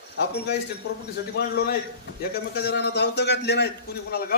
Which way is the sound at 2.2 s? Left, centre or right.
Left.